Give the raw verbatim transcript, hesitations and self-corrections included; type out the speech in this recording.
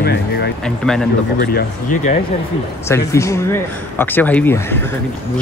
Ant-Man and the बढ़िया। ये क्या है? Selfie. Selfie. Akshay भाई भी है। पता नहीं।